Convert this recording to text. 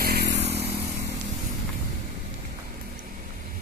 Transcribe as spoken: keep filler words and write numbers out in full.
(no speech)